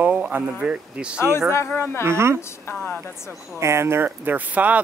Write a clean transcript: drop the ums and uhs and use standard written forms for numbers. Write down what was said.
On the very, do you see her? Oh, is that her on the edge? Ah, that's so cool. And their father.